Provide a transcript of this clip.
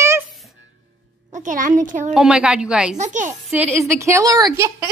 Look at, I'm the killer. Oh my God, you guys. Look it. Sid is the killer again.